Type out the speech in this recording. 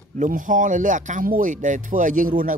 លំហនៅលើអាកាសមួយដែលធ្វើឲ្យយើងរស់នៅ។